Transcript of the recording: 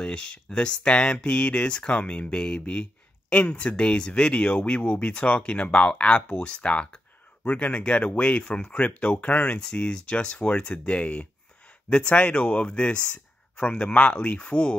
The stampede is coming, baby. In today's video, we will be talking about Apple stock. We're gonna get away from cryptocurrencies just for today. The title of this from the Motley Fool.